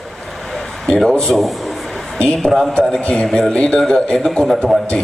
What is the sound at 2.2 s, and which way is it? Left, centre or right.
Speech, centre.